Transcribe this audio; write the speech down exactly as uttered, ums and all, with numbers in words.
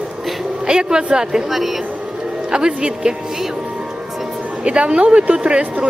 А як вас звати? Марія. А ви звідки? Київ. І давно ви тут реєструєтеся?